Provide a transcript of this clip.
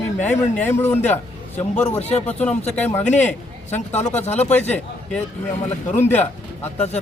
न्याय मिळवून द्या. 100 वर्षापासून आमचं काही मागणी आहे, संख तालुका झालं पाहिजे, हे तुम्ही आम्हाला करून द्या. आता जर.